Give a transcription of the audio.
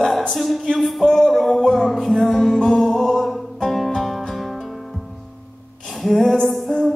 I took you for a working boy. Kiss them.